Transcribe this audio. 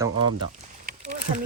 ต้องอ้อมดอก โอ้ย